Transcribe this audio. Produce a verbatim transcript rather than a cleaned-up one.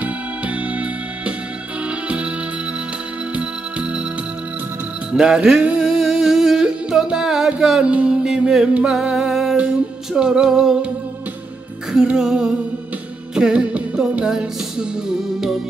나를 떠나간 님의 마음처럼 그렇게 떠날 수는 없.